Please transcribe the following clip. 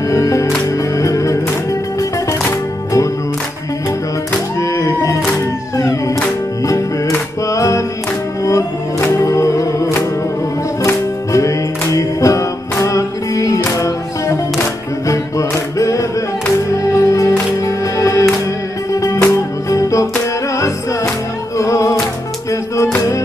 Μόνος είχα ξεκινήσει, είμαι πάλι μόνος και η νύχτα μακριά σου δεν παλεύεται. Μόνος μου το πέρασα αυτό και στο τέλος.